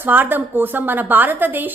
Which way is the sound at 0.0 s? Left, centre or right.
Right.